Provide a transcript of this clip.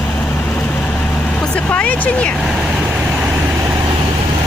Посипає чи ні?